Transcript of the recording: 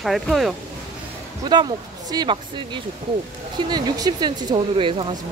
잘 펴요. 부담 없이 막 쓰기 좋고 키는 60cm 전후로 예상하시면.